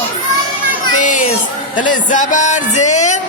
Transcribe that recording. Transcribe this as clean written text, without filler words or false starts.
পেশ। তাহলে জাবার জের।